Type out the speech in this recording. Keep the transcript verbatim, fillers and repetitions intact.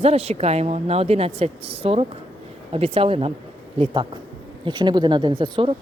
Зараз чекаємо на одинадцять сорок. Обіцяли нам літак. Якщо не буде на одинадцять сорок,